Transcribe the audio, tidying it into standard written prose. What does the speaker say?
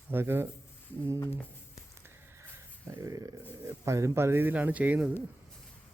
അതൊക്കെ പലരും പല രീതിയിലാണ് ചെയ്യുന്നത്.